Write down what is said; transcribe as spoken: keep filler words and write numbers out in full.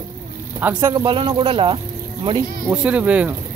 அக்ஸாக்கு பலூனை கூடல மடி உசுறு போயிடும்.